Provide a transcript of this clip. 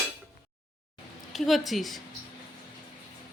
কি করছিস?